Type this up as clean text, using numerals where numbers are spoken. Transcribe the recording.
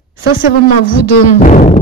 Ça, c'est vraiment à vous de